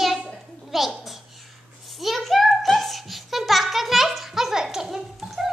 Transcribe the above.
Wait. See you guys. Come back, guys. I got get.